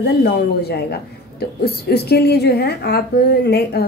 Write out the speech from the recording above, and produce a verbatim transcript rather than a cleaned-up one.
ज़्यादा लॉन्ग हो जाएगा। तो उस उसके लिए जो है आप।